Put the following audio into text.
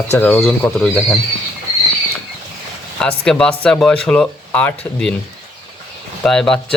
বাচ্চাটার ওজন কতটুকু দেখেন। আজকে বাচ্চার বয়স হলো 8 দিন, তাই বাচ্চা।